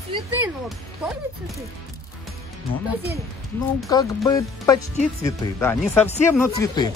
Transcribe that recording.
Цветы, но кто не цветы? Ну, как бы почти цветы, да. Не совсем, но цветы.